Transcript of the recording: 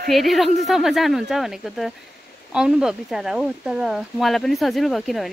फेरि रङदुसम्म जानुहुन्छ भनेको त आउनुभयो बिचरा हो, तर उहाँलाई पनि सजिलो भयो किनभने।